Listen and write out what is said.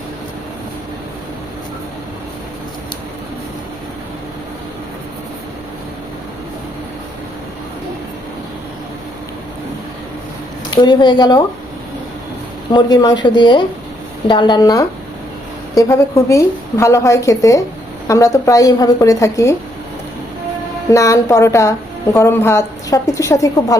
তৈরি হয়ে গেল মুরগির মাংস দিয়ে ডাল রান্না। এভাবে খুবই ভালো হয় খেতে, আমরা তো প্রায় এভাবে করে থাকি। নান, পরোটা, গরম ভাত সব কিছুর সাথে খুব ভালো।